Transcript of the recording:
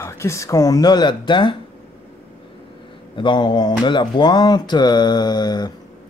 Qu'est-ce qu'on a là-dedans? Eh ben, on a la boîte.